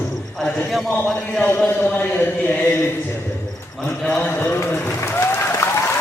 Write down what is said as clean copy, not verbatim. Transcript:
આ જગ્યામાં પહોંચી જાવ તો તમારી અરજી આવેલી જ છે, મને કહેવાની જરૂર નથી.